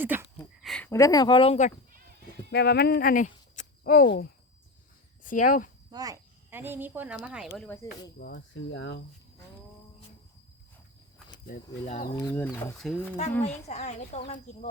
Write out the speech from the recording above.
มึงเด้อพี่น้องขอลงก่อน แบบว่ามันอันนี้ โอ้ เสียว ไม่ อันนี้มีคนเอามาให้บ่ หรือว่าซื้อเอง? บ่ ซื้อเอา โอ้ แล้วเวลามีเงินเฮาซื้อ ตั้งไว้ยังสะอาย ไว้ต้มน้ำกินบ่